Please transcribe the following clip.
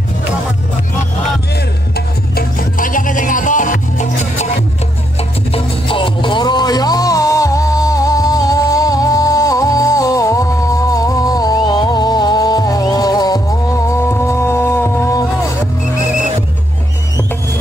Panjang aja.